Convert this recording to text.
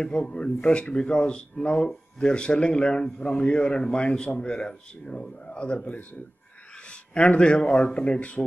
Of interest because now they are selling land from here and buying somewhere else, other places. And they have alternate source.